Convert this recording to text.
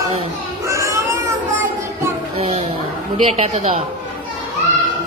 മുടി കെട്ടാത്തതോ?